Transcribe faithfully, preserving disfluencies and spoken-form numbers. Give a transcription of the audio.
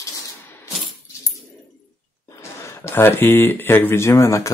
I jak widzimy, na